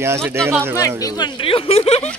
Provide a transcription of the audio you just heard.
यहाँ से देखना से बन रही हूँ।